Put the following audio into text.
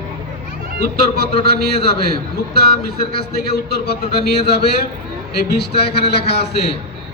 উত্তরপত্রটা নিয়ে যাবে, মুক্তা মিসের কাছ থেকে উত্তরপত্রটা নিয়ে যাবে। এই 20টা এখানে লেখা আছে।